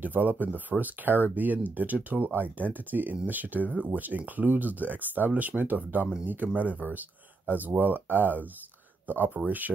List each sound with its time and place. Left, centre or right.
0.0 s speech: right